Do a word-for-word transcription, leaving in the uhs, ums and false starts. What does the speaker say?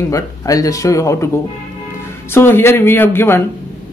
But I'll just show you how to go. So here we have given.